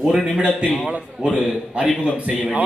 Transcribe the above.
ஒரு நிமிடத்தில் ஒரு அறிமுகம் செய்ய வேண்டிய.